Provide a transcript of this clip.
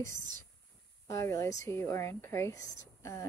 I realize who you are in Christ.